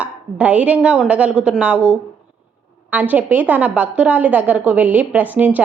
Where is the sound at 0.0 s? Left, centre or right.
Centre.